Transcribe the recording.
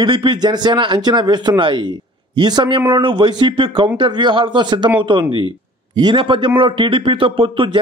TDP, Janasena అంచనా వేస్తున్నాయి. ఈ సమయంలోనూ వైసీపీ కౌంటర్ వ్యూహాలతో సిద్ధమవుతోంది. ఈ నేపథ్యంలో టీడీపీతో పొత్తు.